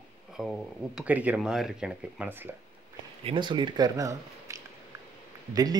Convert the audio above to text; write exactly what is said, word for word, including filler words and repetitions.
உப்பு கரிக்கிற மாதிரி இருக்குது எனக்கு மனசில். என்ன சொல்லியிருக்காருன்னா, டெல்லி.